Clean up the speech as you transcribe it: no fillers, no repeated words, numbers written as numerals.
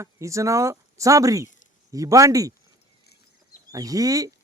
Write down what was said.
हिचं नाव चांबरी, ही बांडी आणि ही.